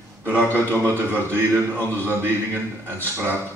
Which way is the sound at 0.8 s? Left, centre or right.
Right.